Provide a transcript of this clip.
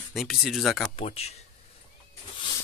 Nem precisa usar capote.